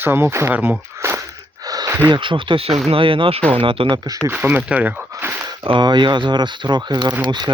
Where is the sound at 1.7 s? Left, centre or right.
Right.